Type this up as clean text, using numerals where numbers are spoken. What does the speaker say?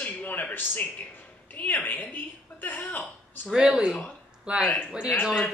You won't ever sink it. Damn, Andy, what the hell? It's really? Cold, like, what are you going